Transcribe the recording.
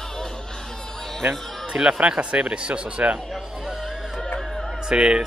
¿Ven? Sin la franja se ve precioso, o sea, se